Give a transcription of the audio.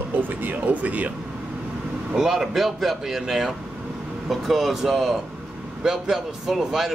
Over here, over here. A lot of bell pepper in there because bell pepper is full of vitamin.